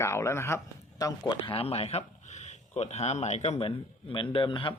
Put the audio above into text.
ก่าแล้วนะครับ ต้องกดหาใหม่ครับ กดหาใหม่ก็เหมือนเดิมนะครับ